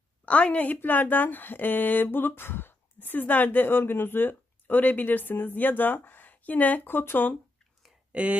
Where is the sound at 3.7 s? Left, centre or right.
Left.